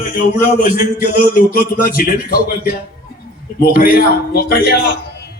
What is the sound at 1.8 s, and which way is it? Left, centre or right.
Speech, left.